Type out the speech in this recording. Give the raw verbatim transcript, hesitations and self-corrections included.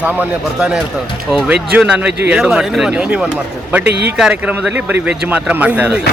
ಸಾಮಾನ್ಯ ಬರ್ತಾನೆ ಇರ್ತವೆ. ಓ, veg non veg ಎರಡು ಮಾಡ್ತೀರಾ ನೀವು? ಎನಿ ಒನ್ ಮಾಡ್ತೀವಿ. ಬಟ್ ಈ ಕಾರ್ಯಕ್ರಮದಲ್ಲಿ ಬರೀ ವೆಜ್ ಮಾತ್ರ ಮಾಡ್ತಾ ಇರೋದು.